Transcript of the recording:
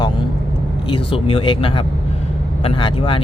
ของ Isuzu Mu X นะครับ ปัญหาที่ว่า